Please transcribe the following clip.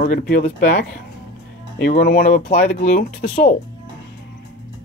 We're going to peel this back, and you're going to want to apply the glue to the sole.